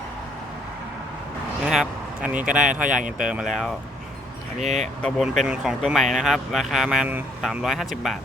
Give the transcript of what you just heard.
นี่นะครับ อันนี้ก็ได้ท่อยางอินเตอร์มาแล้ว อันนี้ตัวบนเป็นของตัวใหม่นะครับ ราคามัน 350 บาท